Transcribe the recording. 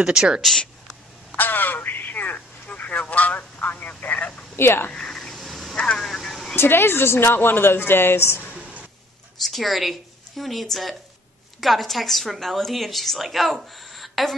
The church. Oh, shoot. See if your wallet's on your bed. Yeah. Today's just not one of those days. Security. Who needs it? Got a text from Melody and she's like, oh, I have